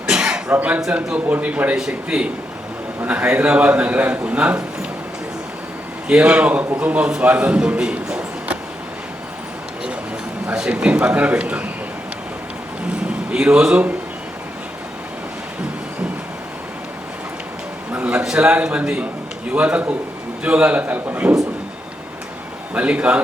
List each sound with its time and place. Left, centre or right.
0.1 s a sound: centre
0.5 s a man's voice: right
6.1 s a man's voice: centre
10.5 s a man's voice: centre
13.1 s a sound: centre
17.9 s a sound: centre
18.3 s a man's voice: centre
20.8 s a man's voice: right
22.7 s a man's voice: right